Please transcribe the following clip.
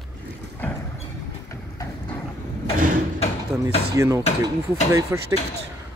Dann ist hier noch der UFO-Play versteckt.